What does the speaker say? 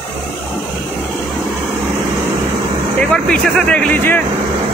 एक बार पीछे से देख लीजिए।